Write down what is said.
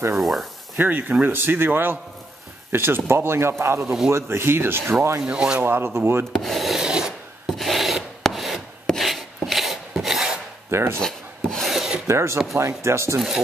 Everywhere. Here you can really see the oil. It's just bubbling up out of the wood. The heat is drawing the oil out of the wood. There's a plank destined for.